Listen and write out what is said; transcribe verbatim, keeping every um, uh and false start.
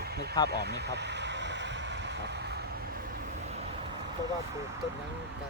นึกภาพออกไหมครับ นะครับ เพราะว่าปลูกต้นหยังก็